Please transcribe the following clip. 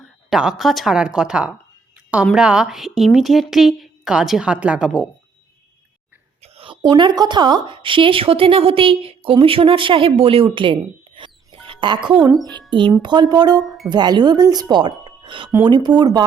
টাকা ছাড়ার কথা। আমরা ইমিডিয়েটলি কাজে হাত লাগাবো। ওনার কথা শেষ হতে না হতেই কমিশনার সাহেব বলে উঠলেন, এখন ইম্ফল বড় ভ্যালুয়েবল স্পট। মণিপুর।